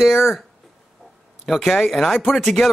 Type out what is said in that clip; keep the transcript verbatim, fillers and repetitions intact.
There. Okay, and I put it together.